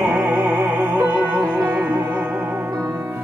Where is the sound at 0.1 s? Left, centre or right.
Right.